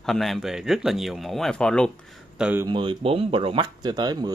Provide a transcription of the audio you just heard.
Hôm nay em về rất là nhiều mẫu iPhone luôn, từ 14 Pro Max cho tới.